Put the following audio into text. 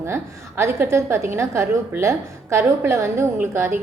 அதுக்கடுத்தது பார்த்திங்கன்னா கருவேப்பிலை. கருவேப்பிலை வந்து உங்களுக்கு அதிக.